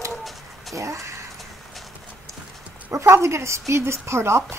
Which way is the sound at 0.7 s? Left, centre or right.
Right.